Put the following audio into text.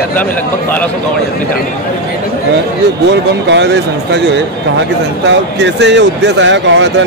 यात्रा में लगभग 1200 कांवड़ यात्री शामिल हैं। ये बोल बम कांवड़ संस्था जो है, कहाँ की संस्था और कैसे ये उद्देश्य आया कांवड़ यात्रा?